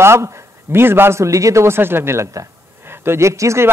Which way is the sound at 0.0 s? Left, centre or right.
Right.